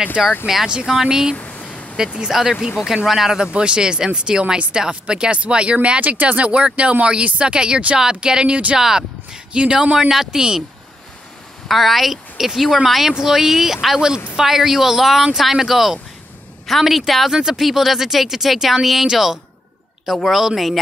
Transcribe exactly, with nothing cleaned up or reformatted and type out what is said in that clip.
Of dark magic on me that these other people can run out of the bushes and steal my stuff. But guess what? Your magic doesn't work no more. You suck at your job. Get a new job. You know more nothing. All right? If you were my employee, I would fire you a long time ago. How many thousands of people does it take to take down the angel? The world may never.